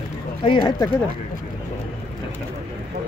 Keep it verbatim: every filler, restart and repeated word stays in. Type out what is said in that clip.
اي حتة كده.